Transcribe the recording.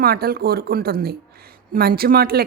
మాటలు కోరుకుంటుంది. మంచి మాటలు.